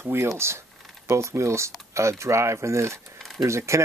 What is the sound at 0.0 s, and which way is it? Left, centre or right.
Speech, right.